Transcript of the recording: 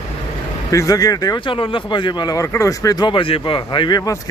5 ګنټې یو چلو، 9 بجې ماله ورکړو، شپې 2 بجې په های وې منځ.